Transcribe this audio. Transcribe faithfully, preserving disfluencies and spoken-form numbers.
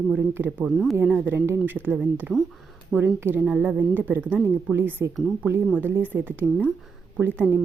முருங்கைக்கீரை போடணும். ஏன்னா அது ரெண்டே நிமிஷத்தில் வெந்துடும். முருங்கைக்கீரை நல்லா வெந்த பிறகு தான் நீங்கள் புளி சேர்க்கணும். புளியை முதல்ல சேர்த்துட்டிங்கன்னா புளி தண்ணி.